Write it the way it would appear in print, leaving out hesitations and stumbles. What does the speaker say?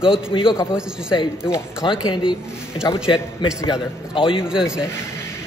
When you go to coffee places, you say you want cotton candy and chocolate chip mixed together. That's all you're gonna say.